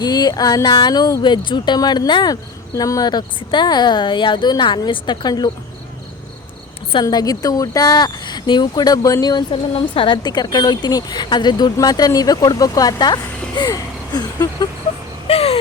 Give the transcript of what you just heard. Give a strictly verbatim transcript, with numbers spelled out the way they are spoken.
ಈ ನಾನು ವೆಜ್ ಊಟ ಮಾಡ್ದೆ, ನಮ್ಮ ರಕ್ಷಿತಾ ಯಾವುದು ನಾನ್ ವೆಜ್ ತಕೊಂಡ್ಲು. ಸಂದಾಗಿತ್ತು ಊಟ. ನೀವು ಕೂಡ ಬನ್ನಿ ಒಂದ್ಸಲ, ನಮ್ಮ ಸರತಿ ಕರ್ಕೊಂಡು ಹೋಗ್ತೀನಿ. ಆದರೆ ದುಡ್ಡು ಮಾತ್ರ ನೀವೇ ಕೊಡಬೇಕು ಆತ.